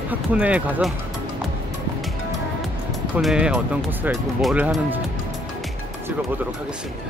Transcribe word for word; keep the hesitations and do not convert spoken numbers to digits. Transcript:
하코네에 가서 하코네에 어떤 코스가 있고 뭐를 하는지 찍어보도록 하겠습니다.